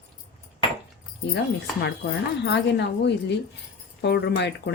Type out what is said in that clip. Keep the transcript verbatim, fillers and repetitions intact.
ಈಗ ಮಿಕ್ಸ್ ಮಾಡ್ಕೊಳ್ಳೋಣ. ಹಾಗೆ ನಾವು ಇಲ್ಲಿ ಪೌಡ್ರ್ ಮಾಡಿ ಇಟ್ಕೊಂಡು.